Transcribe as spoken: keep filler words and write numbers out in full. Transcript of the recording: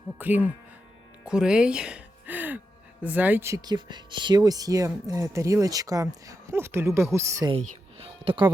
Окрім курей, зайчиків, ще ось є е, тарілочка, ну, хто любить гусей. Така.